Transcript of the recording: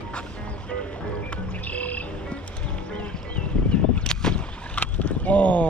Oh.